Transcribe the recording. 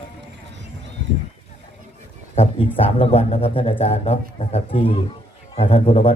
ครับอีก3รางวัลนะครับท่านอาจารย์เนาะนะครับที่ท่านพลวัฒน์